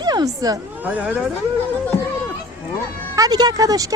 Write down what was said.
Biliyor musun? Hadi hadi hadi. Hadi gel Kadoş gel.